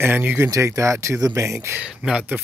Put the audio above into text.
And you can take that to the bank, not the